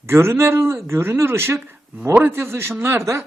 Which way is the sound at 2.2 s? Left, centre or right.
Right.